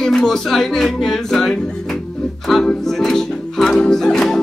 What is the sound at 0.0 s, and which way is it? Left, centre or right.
Speech, centre.